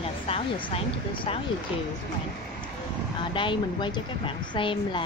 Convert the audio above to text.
Là 6 giờ sáng cho tới 6 giờ chiều các bạn. Ở đây mình quay cho các bạn xem là.